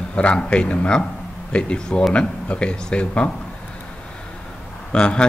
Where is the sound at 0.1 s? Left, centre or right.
Left.